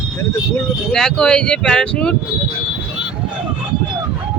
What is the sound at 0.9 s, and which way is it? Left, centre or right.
Speech, centre.